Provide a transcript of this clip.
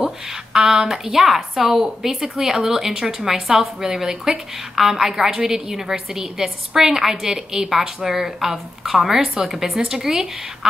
Yeah, so basically a little intro to myself really, really quick. I graduated university this spring. I did a Bachelor of Commerce, so like a business degree.